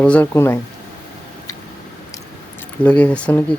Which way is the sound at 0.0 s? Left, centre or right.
Centre.